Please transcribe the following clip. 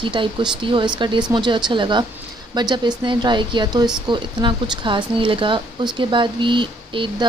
Type कुछ थी और इसका टेस्ट मुझे अच्छा लगा, बट जब इसने ट्राई किया तो इसको इतना कुछ खास नहीं लगा। उसके बाद we ate the.